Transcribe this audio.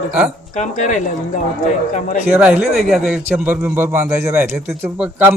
हा? काम काय राहिलं अजून गावात? काय काम राहिले? ते राहिले नाही की आता चंबर बिंबर बांधायचे राहिले, त्याचं पण काम.